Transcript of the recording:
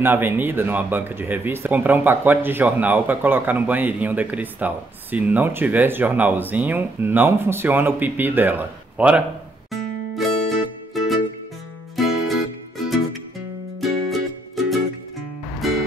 Na avenida, numa banca de revista, comprar um pacote de jornal para colocar no banheirinho de cristal. Se não tiver esse jornalzinho, não funciona o pipi dela. Bora?